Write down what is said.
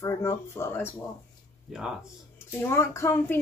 For milk flow as well. Yes. So you want comfy.